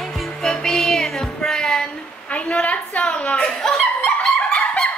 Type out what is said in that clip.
For being a friend. I know that song.